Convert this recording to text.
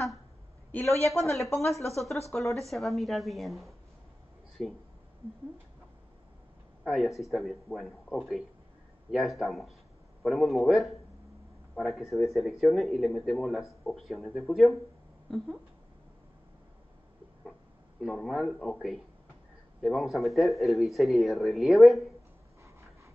Y luego ya cuando le pongas los otros colores se va a mirar bien. Sí. Ay, así está bien. Bueno, ok. Ya estamos. Ponemos mover para que se deseleccione y le metemos las opciones de fusión. Normal, ok. Le vamos a meter el bisel de relieve.